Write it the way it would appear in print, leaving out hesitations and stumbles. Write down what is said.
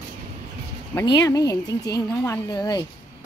วันนี้ไม่เห็นจริงๆทั้งวันเลย